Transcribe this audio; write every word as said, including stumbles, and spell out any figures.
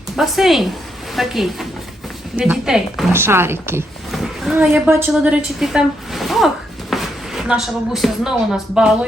Басейн такий для дітей. На шарики. А, я бачила, до речі, ти там. Ох, наша бабуся знову нас балує.